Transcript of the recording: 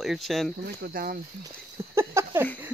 Your chin. Let me go down.